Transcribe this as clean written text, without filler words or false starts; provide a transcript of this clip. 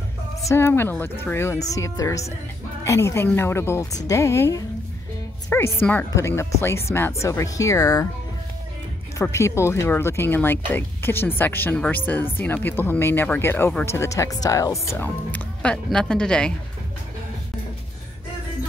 So I'm going to look through and see if there's anything notable today. It's very smart putting the placemats over here for people who are looking in like the kitchen section versus, you know, people who may never get over to the textiles. So, but nothing today.